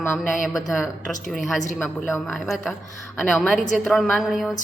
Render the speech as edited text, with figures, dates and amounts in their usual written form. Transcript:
અમને અહીંયા બધા ટ્રસ્ટીઓની હાજરીમાં બોલાવવામાં આવ્યા હતા અને અમારી જે ત્રણ માંગણીઓ છે.